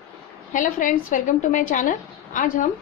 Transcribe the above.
Hello friends, welcome to my channel. आज हम